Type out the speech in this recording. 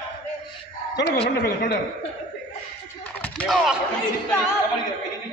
Shoulder shoulder shoulder.